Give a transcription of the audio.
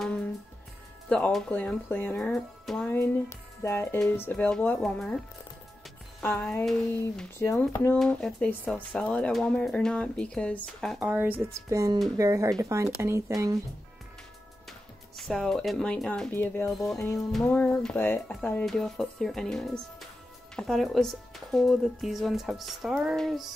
the All Glam Planner line that is available at Walmart. I don't know if they still sell it at Walmart or not, because at ours it's been very hard to find anything. So it might not be available anymore, but I thought I'd do a flip through anyways. I thought it was cool that these ones have stars.